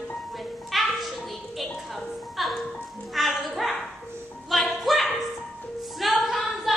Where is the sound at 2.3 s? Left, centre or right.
Centre.